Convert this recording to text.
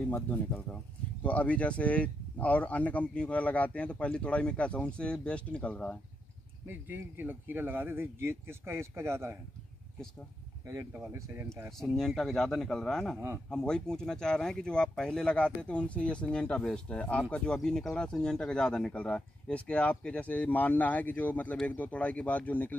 मध्य निकल रहा हो। तो अभी जैसे और अन्य कंपनियों का लगाते हैं तो पहली तोड़ाई में कैसा उनसे बेस्ट निकल रहा है? नहीं जी, खीरा लगाते थे जी, इसका ज़्यादा है। किसका? सेजेंटा वाले, सेजेंटा है। सिंजेंटा का ज़्यादा निकल रहा है ना। हाँ। हम वही पूछना चाह रहे हैं कि जो आप पहले लगाते थे उनसे ये सिंजेंटा बेस्ट है, आपका जो अभी निकल रहा है सिंजेंटा का ज़्यादा निकल रहा है। इसके आपके जैसे मानना है कि जो मतलब एक दो तोड़ाई के बाद जो निकले।